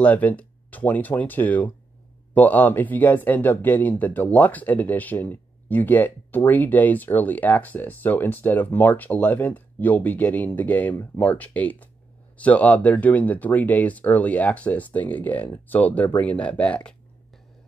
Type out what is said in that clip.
11th, 2022. But if you guys end up getting the deluxe edition, you get 3 days early access. So instead of March 11th, you'll be getting the game March 8th. So they're doing the 3 days early access thing again. So they're bringing that back.